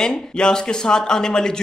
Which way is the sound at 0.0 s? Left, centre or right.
Left.